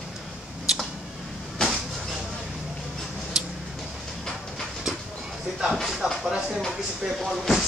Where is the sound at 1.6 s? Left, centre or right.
Centre.